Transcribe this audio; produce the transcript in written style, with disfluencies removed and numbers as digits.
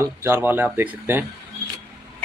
चार वाल है, आप देख सकते हैं।